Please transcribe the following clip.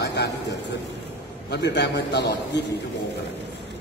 านการณ์ที่เกิดขึ้น มันเปลี่ยนแปลงไปตลอด 24 ชั่วโมงกัน